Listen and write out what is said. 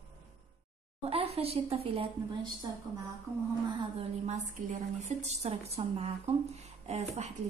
واخر شي الطفيلات نبغي نشتركوا معاكم هما هذو les masques اللي راني فت اشتركتهم معاكم في واحد.